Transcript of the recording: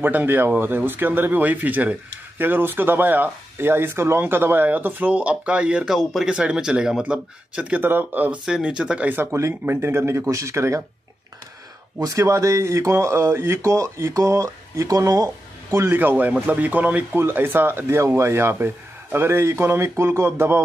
Button दिया हुआ होता है, उसके अंदर भी वही फीचर है कि अगर उसको दबाया या इसको लॉन्ग का दबाया तो फ्लो आपका एयर का ऊपर के साइड में चलेगा, मतलब छत की तरफ से नीचे तक ऐसा कूलिंग मेंटेन करने की कोशिश करेगा। उसके बाद ये इकोनो कूल लिखा हुआ है, मतलब इकोनॉमिक कूल ऐसा दिया हुआ है यहाँ पे। अगर ये इकोनॉमिक कूल को आप दबाओ।